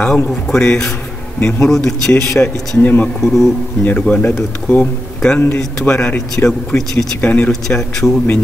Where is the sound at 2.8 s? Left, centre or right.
Left.